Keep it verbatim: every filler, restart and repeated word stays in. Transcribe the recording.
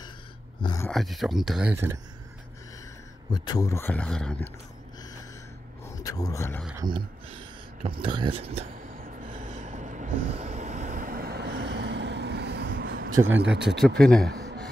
아, 아직 조금 더 가야 되네. 우측으로 가려고 하면, 우측으로 가려고 하면 좀 더 가야 됩니다. 제가 이제 저쪽 편에.